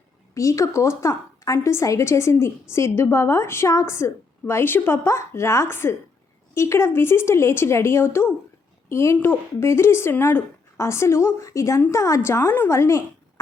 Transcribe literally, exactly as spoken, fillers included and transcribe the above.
పీక కోస్తా అంటూ సైగ చేసింది. సిద్ధుబావ షాక్స్, వైషు పాప రాక్స్. ఇక్కడ విశిష్ట లేచి రెడీ అవుతూ, ఏంటో బెదిరిస్తున్నాడు, అసలు ఇదంతా ఆ జాను వల్లనే.